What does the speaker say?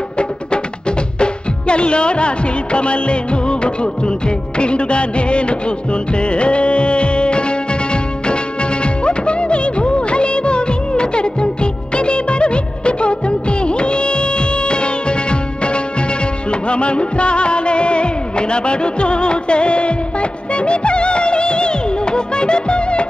ఎల్లోరా శిల్పమల్లే నువ్వు కూర్చుంటే, నిండుగా నేను చూస్తుంటే, ఉప్పొంగే ఊహలేవో విన్ను తడుతుంటే, ఎదే బరువెక్కిపోతుంటే, శుభమంత్రాలే వినబడుతుంటే, పచ్చని తాళి నువ్వు కడుతుంటే.